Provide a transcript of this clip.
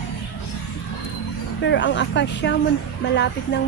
Pero ang akasya malapit nang